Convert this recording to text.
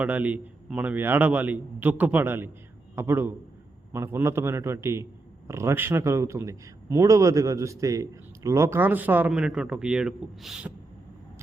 పడాలి, మనం ఏడవాలి, దుఃఖపడాలి. అప్పుడు మనకు ఉన్నతమైనటువంటి రక్షణ కలుగుతుంది. మూడవదిగా చూస్తే లోకానుసారమైనటువంటి ఒక ఏడుపు.